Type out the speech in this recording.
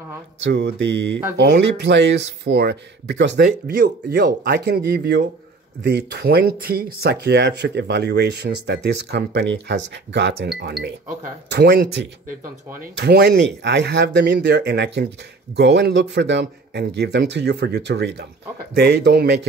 To the only place for, because I can give you the 20 psychiatric evaluations that this company has gotten on me. Okay. 20. They've done 20? 20. I have them in there and I can go and look for them and give them to you for you to read them. Okay. They don't make